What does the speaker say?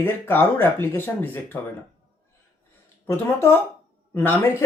এদের কারুর application reject হবে না। প্রথমত নামের ক্ষেত্রে।